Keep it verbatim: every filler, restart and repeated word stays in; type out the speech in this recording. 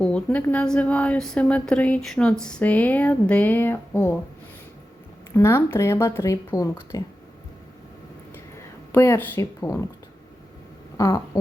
Кутник називаю симетрично С Д О. Нам треба три пункти. Перший пункт А.